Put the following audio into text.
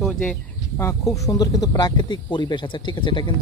যে খুব সুন্দর কিন্তু প্রাকৃতিক পরিবেশ আছে, ঠিক আছে। এটা কিন্তু।